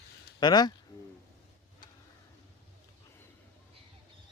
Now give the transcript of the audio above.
তাই না?